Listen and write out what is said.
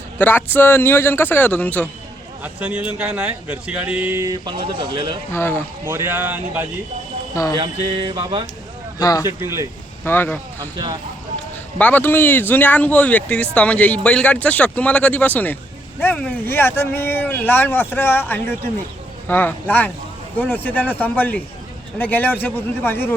तर आजचं नियोजन कसं काय होतं तुमचं? आजचं नियोजन काय नाही, घरची गाडी पळवायचं ठरलेलं. हा का? मोर्या आणि बाजी. हे आमचे बाबा शेठ पिंगले. हा का? आमच्या. बाबा, तुम्ही जुने अनुभव व्यक्ती दिसता, म्हणजे ही बैलगाडीचा शौक तुम्हाला कधीपासून आहे? नाही, ही आता मी लहान वासरं आणली होती मी. लहान 2 वर्ष त्यांना सांभाळली आणि गेल्या वर्षापासून ती माझी.